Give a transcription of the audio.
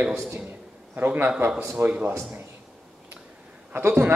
Hostine, rovnako ako svojich vlastných. A toto